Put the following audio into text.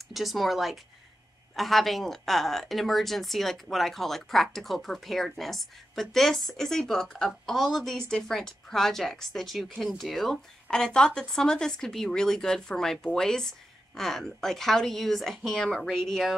Just more like having an emergency, like what I call like practical preparedness. But this is a book of all of these different projects that you can do. And I thought that some of this could be really good for my boys, like how to use a ham radio.